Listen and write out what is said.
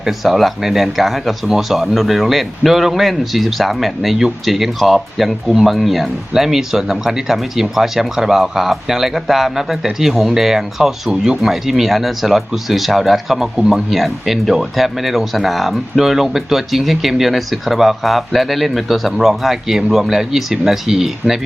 เป็นเสาหลักในแดนกลางให้กับสโมสรโดยลงเล่น 43 แมตช์ในยุคเจอร์เกนคล็อปป์ยังกุมบังเหียน และมีส่วนสำคัญที่ทำให้ทีมคว้าแชมป์คาราบาวครับ อย่างไรก็ตามนับตั้งแต่ที่หงส์แดงเข้าสู่ยุคใหม่ที่มีอาร์เนอ สล็อตกุนซือชาวดัตช์เข้ามากุมบังเหียน เอนโดแทบไม่ได้ลงสนาม โดยลงเป็นตัวจริงแค่เกมเดียวในศึกคาราบาวครับและได้เล่นเป็นตัวสำรอง 5 เกมรวมแล้ว 20 นาทีใน